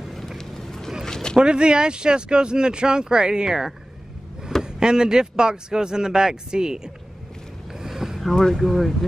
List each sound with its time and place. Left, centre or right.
0.1 s vehicle: centre
0.4 s vehicle: centre
1.0 s a sound: centre
1.4 s speech: right
7.8 s boat: centre
8.5 s speech: centre